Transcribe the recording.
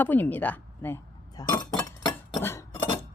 화분입니다. 네. 자.